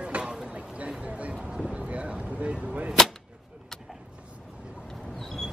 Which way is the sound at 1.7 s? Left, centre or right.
Right.